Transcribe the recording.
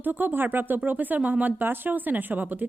অধ্যক্ষ ভারপ্রাপ্ত প্রফেসর মোহাম্মদ বাদশাহ হোসেনের সভাপতিত্বে।